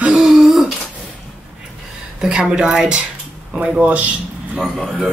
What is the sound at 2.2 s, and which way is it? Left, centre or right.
Speech, centre.